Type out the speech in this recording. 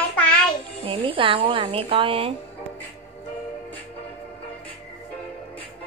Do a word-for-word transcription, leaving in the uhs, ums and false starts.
Tay. Mẹ biết làm, con làm mẹ coi.